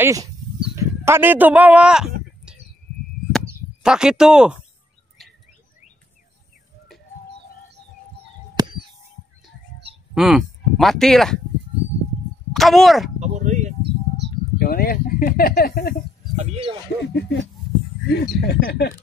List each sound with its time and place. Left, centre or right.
0.0 s livestock: centre
2.5 s a sound: centre
3.3 s chop: centre
5.2 s bird: centre
8.6 s a sound: centre
10.1 s speech: centre
12.5 s speech: centre
13.2 s a sound: right
14.6 s speech: left
16.3 s speech: right
17.1 s speech: left